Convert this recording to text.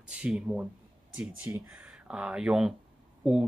奇门机器，用。